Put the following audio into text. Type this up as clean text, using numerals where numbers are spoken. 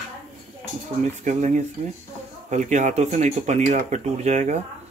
इसको मिक्स कर लेंगे इसमें हल्के हाथों से, नहीं तो पनीर आपका टूट जाएगा।